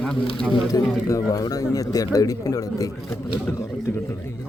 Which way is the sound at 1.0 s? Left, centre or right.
Left.